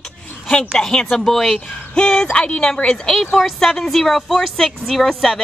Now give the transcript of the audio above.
Hank the handsome boy. His ID number is A4704607.